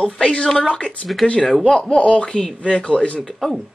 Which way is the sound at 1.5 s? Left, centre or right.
Left.